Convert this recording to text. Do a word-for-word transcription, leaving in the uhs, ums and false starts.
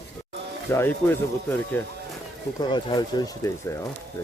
자, 입구에서부터 이렇게 국화가 잘 전시되어 있어요.